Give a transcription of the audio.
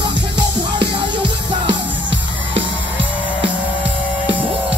Rock and roll party, are you with us?